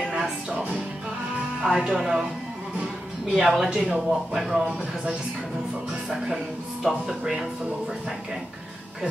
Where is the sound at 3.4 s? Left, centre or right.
Centre.